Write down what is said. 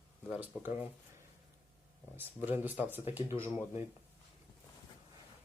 Зараз покажу. Ось, бренду став це такий дуже модний.